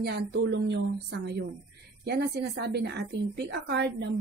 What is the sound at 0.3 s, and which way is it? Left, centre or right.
A woman's voice, right.